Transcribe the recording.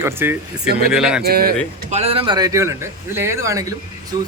കുറച്ച് സിനിമയിലെല്ലാം കാണിച്ചിട്ടുണ്ട്. പലതരം വെറൈറ്റികളുണ്ട്. ഇതിൽ ഏത് വേണമെങ്കിലും ചൂസ്.